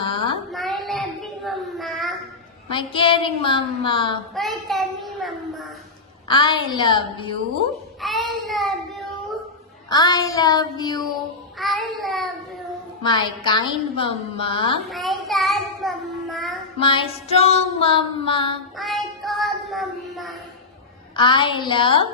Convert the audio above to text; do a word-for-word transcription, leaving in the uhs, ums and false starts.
My lovely mama. My caring mama. My tiny mama. I love you. I love you. I love you. I love you. My kind mama. My kind mama. My strong mama. My tall mama. I love.